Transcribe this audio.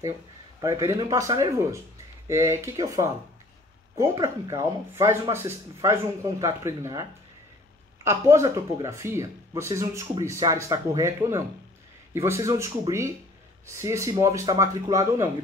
Para ele não passar nervoso. O que que eu falo? Compra com calma, faz um contato preliminar. Após a topografia, vocês vão descobrir se a área está correta ou não. E vocês vão descobrir se esse imóvel está matriculado ou não.